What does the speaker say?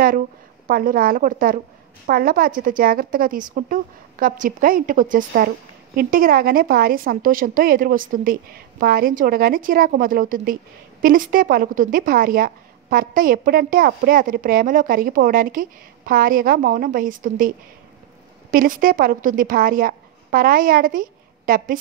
పళ్ళు రాలగొడతారు. పళ్ళ బాధ్యత జాగ్రత్తగా తీసుకుంటూ గప్చిప్గా ఇంటికి వచ్చేస్తారు. ఇంటికి రాగానే భార్య సంతోషంతో ఎదురు వస్తుంది. భార్యను చూడగానే చిరాకు మొదలవుతుంది. పిలిస్తే పలుకుతుంది భార్య. భర్త ఎప్పుడంటే అప్పుడే అతని ప్రేమలో కరిగిపోవడానికి భార్యగా మౌనం వహిస్తుంది. పిలిస్తే పలుకుతుంది భార్య. పరాయి ఆడది డబ్బి.